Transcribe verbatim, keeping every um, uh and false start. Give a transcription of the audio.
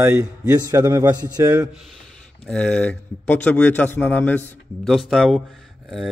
Jest świadomy właściciel, e, potrzebuje czasu na namysł, dostał.